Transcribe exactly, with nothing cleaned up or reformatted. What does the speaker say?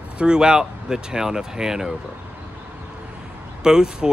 throughout the town of Hanover, both for